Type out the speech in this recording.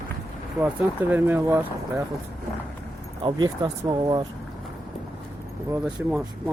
Kvartirant da vermək olar və yaxud obyekt açmaq olar. Buradakı.